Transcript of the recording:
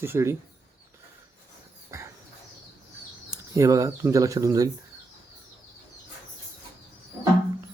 शेळी. हे बघा, तुमच्या लक्षात होऊन जाईल.